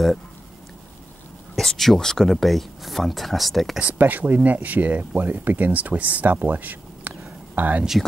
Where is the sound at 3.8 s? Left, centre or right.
Right.